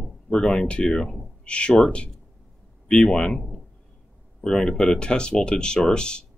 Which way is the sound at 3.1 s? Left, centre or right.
Centre.